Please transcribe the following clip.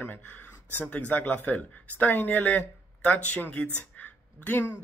Sunt exact la fel. Stai în ele, taci și înghiți. Din